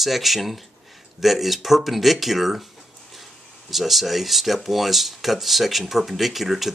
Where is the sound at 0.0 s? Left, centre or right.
Centre.